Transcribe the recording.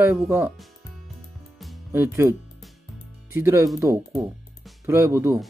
드라이브가, 아니, 저 D 드라이브도 없고 드라이버도.